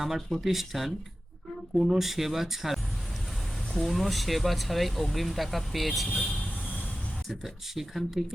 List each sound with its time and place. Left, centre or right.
0.0 s speech: centre
6.3 s vehicle: left
7.3 s speech: centre